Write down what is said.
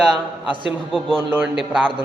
ఆ సింహపు బోన్లో నుండి ప్రార్థన.